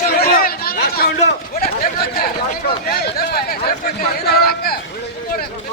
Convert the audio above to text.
Last round.